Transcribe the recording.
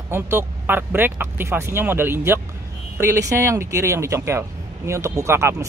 Untuk park brake aktivasinya model injek, rilisnya yang di kiri yang dicongkel. Ini untuk buka kap mesin.